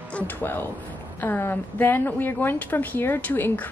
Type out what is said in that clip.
12. Then we are going from here to increase.